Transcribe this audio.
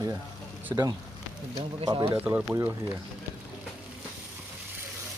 Ya, sedang. Sedang pakai saus. Papeda telur puyuh ya.